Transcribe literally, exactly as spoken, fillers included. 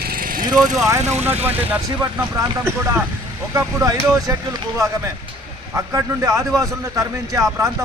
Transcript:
ఈరోజు ఆయన ఉన్నటువంటి నర్సీపట్నం ప్రాంతం కూడా ఒకప్పుడు ఐదవ షెడ్యూల్ భూభాగమే. అక్కడి నుండి ఆదివాసులను తరమించి ఆ ప్రాంతం.